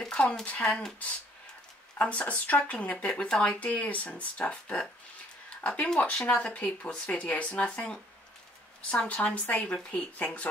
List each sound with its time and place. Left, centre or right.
0.0 s speech: centre
2.0 s speech: left